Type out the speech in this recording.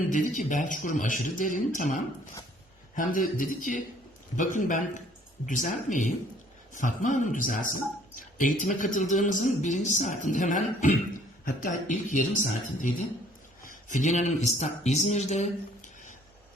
Dedi ki bel çukurum aşırı derin, tamam. Hem de dedi ki bakın ben düzeltmeyeyim, Fatma Hanım düzelsin. Eğitime katıldığımızın birinci saatinde hemen hatta ilk yarım saatindeydi. Figen Hanım İzmir'de.